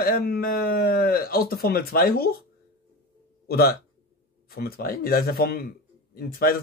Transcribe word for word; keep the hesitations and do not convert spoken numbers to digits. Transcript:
Ähm, äh, aus der Formel zwei hoch. Oder Formel zwei? Nee, da ist ja vom in